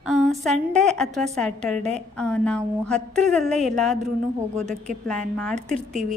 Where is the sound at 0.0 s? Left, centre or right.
Centre.